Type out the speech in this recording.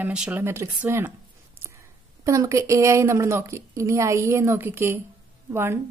ഡയമെൻഷനുള്ള matrix വേണം. ഇപ്പം നമുക്ക് AI നമ്മൾ നോക്കി. ഇനി IA നോക്കിക്കേ, 1.